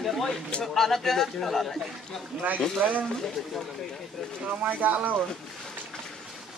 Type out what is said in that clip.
Này cái mai gạ lâu.